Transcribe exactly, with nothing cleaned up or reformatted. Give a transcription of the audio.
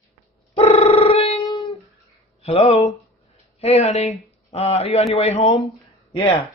Hello? Hey, honey. Uh, are you on your way home? Yeah.